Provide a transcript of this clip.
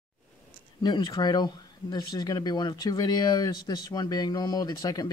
Newton's Cradle. This is going to be one of two videos, this one being normal, the second